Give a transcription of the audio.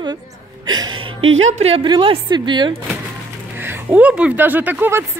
И я приобрела себе обувь даже такого цвета.